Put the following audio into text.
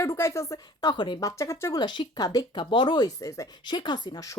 ঢুকাই ফেলছে। তখন এই বাচ্চা কাচ্চাগুলো শিক্ষা দীক্ষা বড় হয়েছে যে শেখ হাসিনা।